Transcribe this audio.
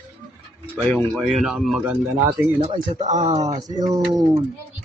Ayun na ang maganda nating inakay sa taas. Ayun.